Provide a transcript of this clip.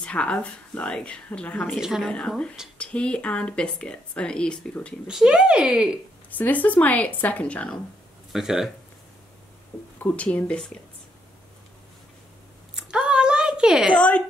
Have, like, I don't know how many years ago now. Called? Tea and Biscuits. I mean, it used to be called Tea and Biscuits. Cute! So this was my second channel. Okay. Called Tea and Biscuits. Oh, I like it. I